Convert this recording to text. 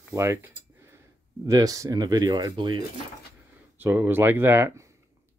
like this in the video, I believe. So it was like that.